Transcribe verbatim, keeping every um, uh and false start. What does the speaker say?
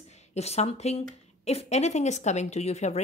If something, if anything is coming to you, if you have